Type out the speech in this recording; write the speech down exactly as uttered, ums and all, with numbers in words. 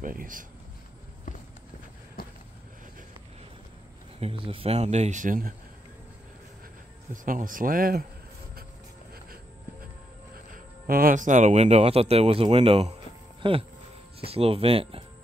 Base. Here's the foundation. It's on a slab. Oh, that's not a window. I thought that was a window. Huh. It's just a little vent.